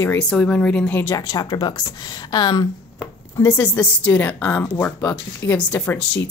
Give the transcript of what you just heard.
Series. So we've been reading the HeyJack chapter books. This is the student workbook. It gives different sheets.